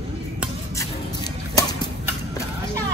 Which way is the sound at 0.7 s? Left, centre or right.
Centre.